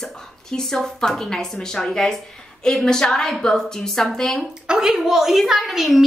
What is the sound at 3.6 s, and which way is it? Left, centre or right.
Speech, centre.